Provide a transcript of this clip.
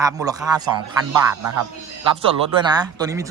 ครับมูลค่า 2,000 บาทนะครับ รับส่วนลดด้วยนะ ตัวนี้มี